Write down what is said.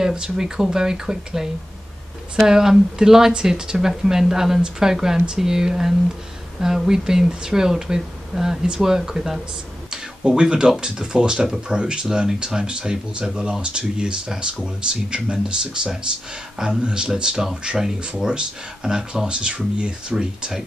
Able to recall very quickly. So I'm delighted to recommend Alan's programme to you, and we've been thrilled with his work with us. Well, we've adopted the four-step approach to learning times tables over the last 2 years at our school and seen tremendous success. Alan has led staff training for us, and our classes from year 3 take